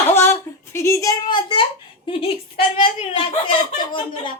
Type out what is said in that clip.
বাবা ফ্রিজের মধ্যে মিক্সার মেশিন রাখতে যাচ্ছে বন্ধুরা।